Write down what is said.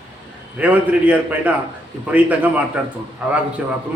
రేవంత్ రెడ్డి గారి పైన విపరీతంగా మాట్లాడుతున్నారు, అవాకు చెవాకులు.